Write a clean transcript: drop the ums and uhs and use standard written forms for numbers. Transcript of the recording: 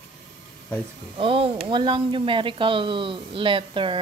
High school. Oh, walang numerical letter.